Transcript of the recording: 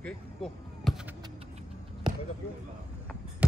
오케이, 또. 발 잡고.